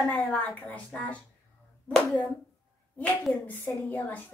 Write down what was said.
Merhaba arkadaşlar. Bugün yepyeni bir seriye başladık.